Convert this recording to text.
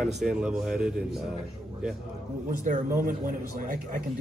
Of staying level-headed and yeah. Was there a moment when it was like, I can